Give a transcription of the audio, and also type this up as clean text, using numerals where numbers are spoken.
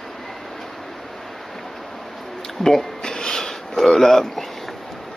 Bon, là.